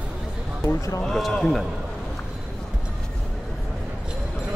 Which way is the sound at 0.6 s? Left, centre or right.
Left.